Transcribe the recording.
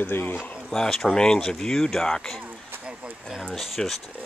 The last remains of UDOC, and it's just